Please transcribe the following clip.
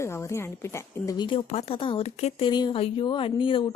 அவரையும் அனுப்பிட்டேன். இந்த வீடியோ பார்த்தா தான் அவருக்கே தெரியும், ஐயோ அண்ணி இதை.